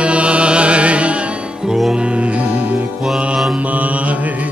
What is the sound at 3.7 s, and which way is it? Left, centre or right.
Mantra, right.